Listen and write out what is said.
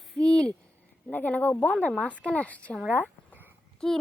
Feel. দেখেন বন্ধের মাঝখানে আসছি আমরা। কি।